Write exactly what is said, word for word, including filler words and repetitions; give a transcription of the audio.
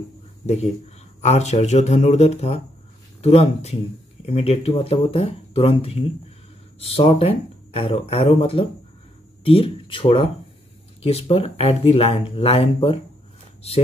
देखिए, आर्चर जो धनुर्धर था, तुरंत ही, इमीडिएटली मतलब होता है तुरंत ही, shot an arrow, arrow मतलब तीर छोड़ा, किस पर? Eight the lion, lion पर।